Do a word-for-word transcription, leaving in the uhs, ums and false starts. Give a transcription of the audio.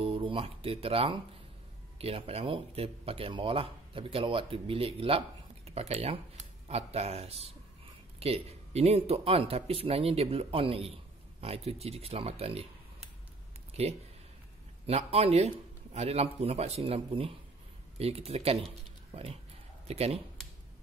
Rumah kita terang, okey, nampak nyamuk, kita pakai yang bawah lah. Tapi kalau waktu bilik gelap, kita pakai yang atas. Okey, ini untuk on, tapi sebenarnya dia belum on lagi. Ha, itu ciri keselamatan dia. Okey. Nak on dia, ada lampu, nampak sini lampu ni. Bila kita tekan ni, nampak ni. Tekan ni.